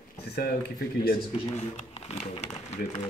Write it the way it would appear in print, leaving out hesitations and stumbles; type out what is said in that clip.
C'est ça qui fait qu'il y a. C'est ce que j'aime dire. D'accord, ok. Je vais pas-